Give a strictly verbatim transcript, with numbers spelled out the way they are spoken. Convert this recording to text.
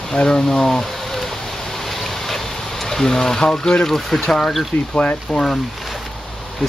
I don't know, you know, how good of a photography platform.